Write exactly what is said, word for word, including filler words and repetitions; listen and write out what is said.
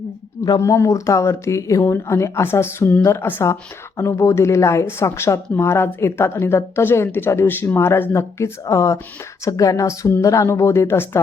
ब्रह्ममुहूर्तावरती येऊन आणि असा सुंदर असा अनुभव दिलेला आहे. साक्षात महाराज येतात आणि दत्त जयंतीच्या दिवशी महाराज नक्कीच सगळ्यांना सुंदर अनुभव देत असतात.